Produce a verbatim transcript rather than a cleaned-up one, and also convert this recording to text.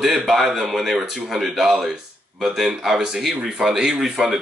Did buy them when they were two hundred dollars, but then obviously he refunded. He refunded.